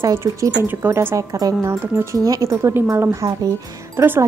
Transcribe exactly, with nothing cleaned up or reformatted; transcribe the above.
Saya cuci dan juga udah saya kering. Nah, untuk nyucinya itu tuh di malam hari. Terus